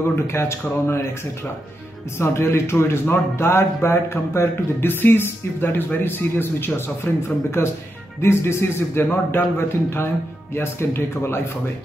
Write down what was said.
Going to catch corona, etc. It's not really true. It is not that bad compared to the disease, if that is very serious, which you are suffering from, because this disease, if they're not dealt with in time, yes, can take our life away.